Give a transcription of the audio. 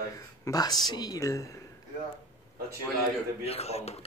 Basil. Yeah. But you like the beer pong.